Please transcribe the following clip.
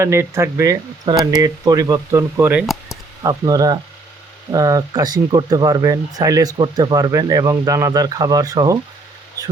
Net থাকবে, আপনারা net পরিবর্তন করে আপনারা কাশিং করতে পারবেন, সাইলেজ করতে পারবেন এবং দানাদার খাবার সহ।